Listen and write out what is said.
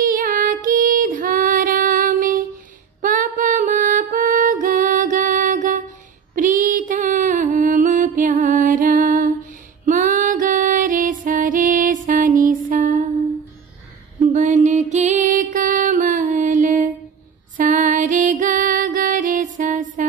की धारा में प प म प ग ग ग प्रीतम प्यारा म ग रे सा नी सा। बन के कमल सारे ग ग रे सा सा।